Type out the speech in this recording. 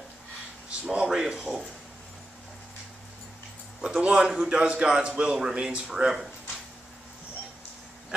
Small ray of hope. But the one who does God's will remains forever.